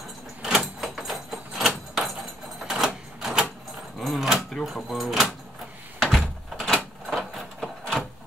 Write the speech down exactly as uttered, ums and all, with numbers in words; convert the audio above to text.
Он у нас трехоборотный.